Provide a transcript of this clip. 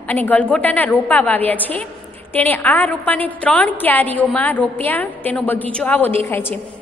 અને ગલગોટાના રોપા વાવ્યા છે. તેણે આ રોપાને ત્રણ ક્યારીઓમાં રોપ્યા. તેનો બગીચો આવો દેખાય છે.